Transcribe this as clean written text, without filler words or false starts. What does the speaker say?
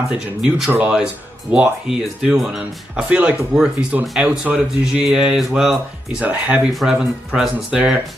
And neutralize what he is doing. And I feel like the work he's done outside of the GAA as well, he's had a heavy presence there.